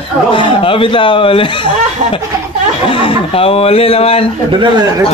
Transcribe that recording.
Ah, bitaw. Ah, uli naman. Doon na.